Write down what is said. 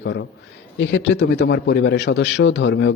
করো। এক্ষেত্রে তুমি তোমার পরিবারের সদস্য, ধর্মীয়।